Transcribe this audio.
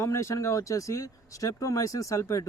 కాంబినేషన్గా వచ్చేసి streptomycin sulphate.